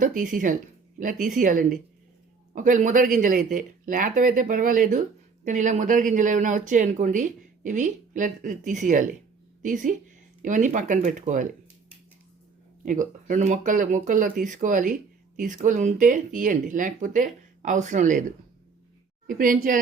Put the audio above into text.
తీసేయాలి, ఇలా తీసేయాలండి. ఒకవేళ ముదర గింజలు అయితే, లేతవైతే పర్వాలేదు, కానీ ఇలా ముదర గింజలు ఏమైనా వచ్చాయనుకోండి, ఇవి ఇలా తీసేయాలి. తీసి ఇవన్నీ పక్కన పెట్టుకోవాలి. ఇగో రెండు ముక్కల్లో తీసుకోవాలి. తీసుకోవాలి ఉంటే తీయండి, లేకపోతే అవసరం లేదు. ఇప్పుడు ఏం చేయాలి?